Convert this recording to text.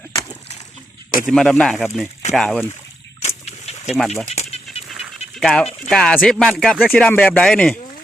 เพิ่นสิมาดำนาครับนี่กาเพิ่น จักมัดวะ กา10มัดครับจักสิดำแบบใดนี่